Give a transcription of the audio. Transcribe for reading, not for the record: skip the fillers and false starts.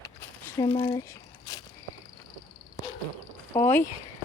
Trzymale się. Oj.